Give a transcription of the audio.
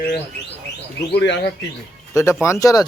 দুপুরে আসার টিপে। তো এটা পাঞ্চার আছে।